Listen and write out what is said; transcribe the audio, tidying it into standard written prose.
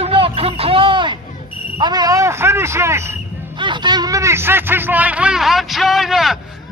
Not comply, and it all finishes. 15-minute cities like Wuhan, China.